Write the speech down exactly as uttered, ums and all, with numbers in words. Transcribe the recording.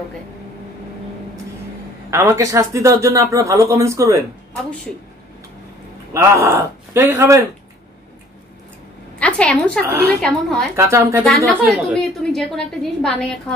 ওকে। আমাকে শাস্তি দেওয়ার জন্য আপনারা ভালো কমেন্টস করবেন অবশ্যই। আহ, কে কে খাবেন? আচ্ছা, এমন শাস্তি দিলে কেমন হয়? কাঁচা আম খাইতে কিন্তু আসলে রান্না করে মজা। তুমি তুমি যে কোনো একটা জিনিস বানিয়ে খাও।